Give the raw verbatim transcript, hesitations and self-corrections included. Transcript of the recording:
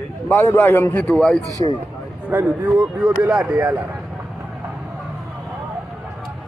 Ba yon doit jamais quitter Haïti chéri. Mais le bureau bureau Belade là.